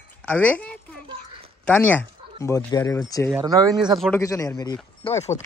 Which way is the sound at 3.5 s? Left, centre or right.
Centre.